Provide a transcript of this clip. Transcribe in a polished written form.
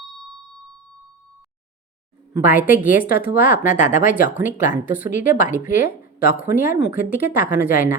বাড়িতে গেস্ট অথবা আপনার দাদাভাই যখনই ক্লান্ত শরীরে বাড়ি ফিরে তখনই আর মুখের দিকে তাকানো যায় না।